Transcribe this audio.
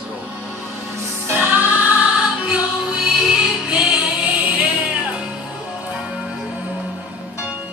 Stop your weeping.